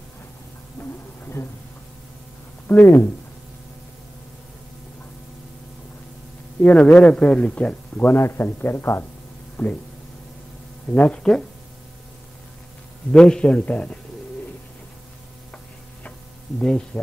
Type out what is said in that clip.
Spleen. ఈయన వేరే పేర్లు ఇచ్చారు, గొనాడ్స్ అని ఇచ్చారు, కాదు spleen. Next base అంటారు, బేస్.